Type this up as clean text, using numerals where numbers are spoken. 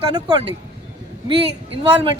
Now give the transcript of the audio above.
కనుక్కోండి మీ ఇన్వాల్వ్మెంట్.